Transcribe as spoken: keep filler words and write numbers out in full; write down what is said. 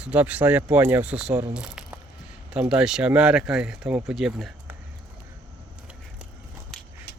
Туди пішла Японія в цю сторону. Там далі Америка і тому подібне.